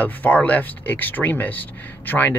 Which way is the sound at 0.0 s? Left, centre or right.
Left.